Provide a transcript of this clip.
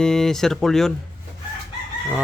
Sir Paul yun.